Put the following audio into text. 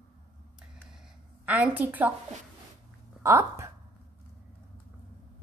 Anti-clock up.